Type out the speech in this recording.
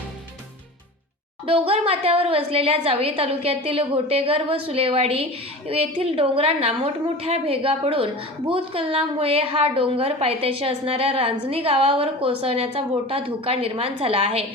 डोंगर माथ्यावर वसलेल्या जावळी तालुक्यातील घोटेघर व सुलेवाडी येथील डोंगरांना मोठमोठ्या भेगा पडून भूस्खलनामुळे हा डोंगर पायथ्याशी असणाऱ्या रांजणी गावावर कोसळण्याचा मोठा धोका निर्माण झाला आहे.